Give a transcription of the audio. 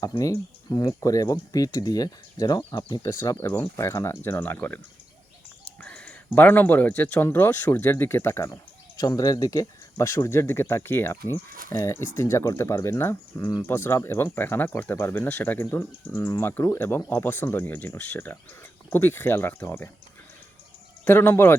আপনি মুখ করে এবং পিঠ দিয়ে যেন আপনি পেশাব এবং পায়খানা যেন না করেন। 12 নম্বরে হচ্ছে চন্দ্র সূর্যের দিকে তাকানো। চন্দ্রের দিকে বা সূর্যের দিকে তাকিয়ে আপনি ইস্তিনজা করতে পারবেন না, প্রস্রাব এবং পায়খানা করতে পারবেন না, সেটা কিন্তু মাকরু এবং অপছন্দনীয় জিনিস, সেটা খুবই খেয়াল রাখতে হবে। 13 নম্বর।